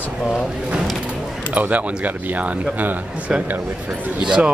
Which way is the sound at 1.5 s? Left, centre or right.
Right.